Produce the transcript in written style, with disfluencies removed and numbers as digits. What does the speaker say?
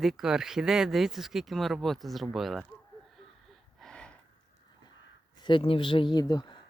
Дика орхідея, дивіться, скільки ми роботи зробили. Сьогодні вже їду.